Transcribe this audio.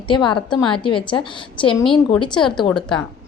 വറുത്ത് മാറ്റി വെച്ച ചെമ്മീൻ കൂടി ചേർത്ത് കൊടുക്കാം.